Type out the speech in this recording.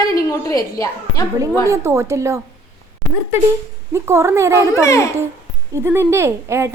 ഇനി ഇങ്ങോട്ട് വരില്ല. ഞാൻ ഇവളെയും കൊണ്ട് ഞാൻ തോറ്റല്ലോ. നിർത്തടി, നീ കുറെ നേരമായാലും തുടങ്ങിയിട്ട്. ഇത് നിന്റെ ഏട്ട.